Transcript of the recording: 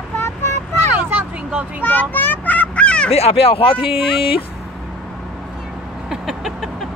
那你上 Twinkle Twinkle。你后壁有滑梯。